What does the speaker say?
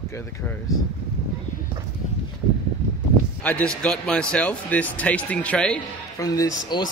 Go the Crows. I just got myself this tasting tray from this awesome